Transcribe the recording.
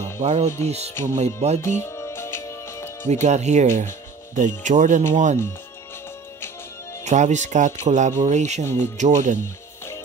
Borrowed this from my buddy. We got here the Jordan 1 Travis Scott collaboration with Jordan.